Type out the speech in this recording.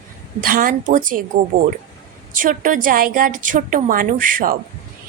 ধান পচে গোবর। ছোট্ট জায়গার ছোট্ট মানুষ সব।